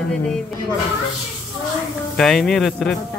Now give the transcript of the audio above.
Kaya ini ret-ret.